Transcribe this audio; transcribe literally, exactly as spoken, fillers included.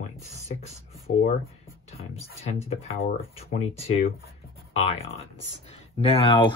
point six four times ten to the power of twenty-two ions. Now,